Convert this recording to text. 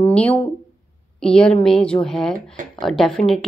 New year में जो है डेफिनेटली।